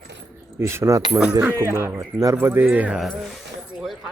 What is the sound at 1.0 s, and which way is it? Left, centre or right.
Speech, centre.